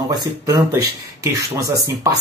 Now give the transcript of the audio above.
Não vai ser tantas questões assim.